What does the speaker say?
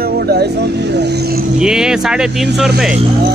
वो 250 की है। ये है 350 रुपये।